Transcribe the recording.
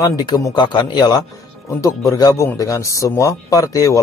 Dikemukakan ialah untuk bergabung dengan semua parti.